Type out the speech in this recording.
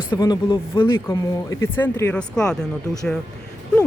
Просто воно було в великому епіцентрі розкладено дуже, ну,